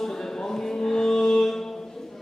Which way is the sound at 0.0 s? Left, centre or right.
Centre.